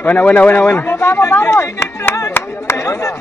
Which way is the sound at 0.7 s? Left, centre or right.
Left.